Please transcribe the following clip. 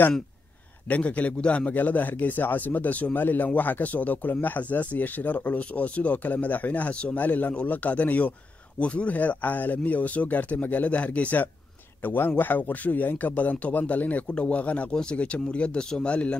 Dhanka kale, gudaha magaalada Hargeysa, caasimada Somaliland, waxaa ka socda kulamo xasaasiya, shirar culus oo sidoo kale madaxweynaha Somaliland uu la qaadanayo wafuur heer caalamiya oo soo gaartay magaalada Hargeysa. Dhowaan waxa uu qorshuhu yahay in ka badan 10 dal inay ku dhawaaqaan aqoonsiga Jamhuuriyadda Somaliland.